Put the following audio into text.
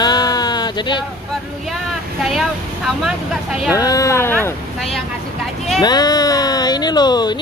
Nah, jadi ya, perlu ya, saya sama juga saya jualan, saya ngasih gaji. Nah, ini loh, ini.